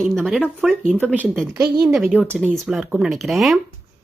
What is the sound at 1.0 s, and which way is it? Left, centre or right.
Speech, right.